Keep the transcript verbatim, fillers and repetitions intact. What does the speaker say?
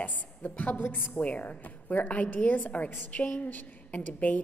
The public square where ideas are exchanged and debated.